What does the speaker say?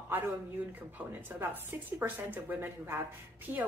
Autoimmune component. So about 60% of women who have POF.